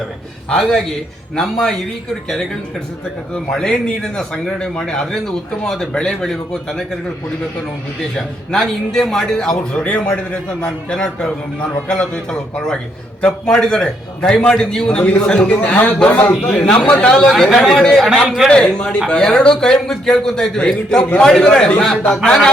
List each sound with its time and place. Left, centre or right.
0.5 s a man's voice: centre
3.5 s a man's voice: centre
4.2 s a man's voice: centre
8.6 s a man's voice: centre
9.7 s a man's voice: left
17.3 s speech: centre
18.4 s a man's voice: centre